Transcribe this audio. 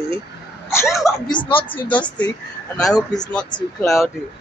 I hope it's not too dusty, and I hope it's not too cloudy.